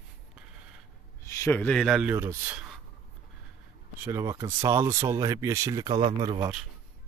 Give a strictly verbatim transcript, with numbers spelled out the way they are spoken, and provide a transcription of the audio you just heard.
Şöyle ilerliyoruz. Şöyle bakın, sağlı sollu hep yeşillik alanları var.